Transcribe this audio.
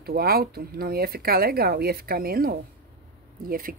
Alto, não ia ficar legal, ia ficar menor. Ia ficar.